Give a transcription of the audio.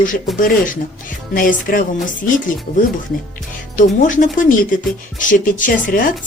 Дуже обережно, на яскравому світлі вибухне, то можна помітити, що під час реакції.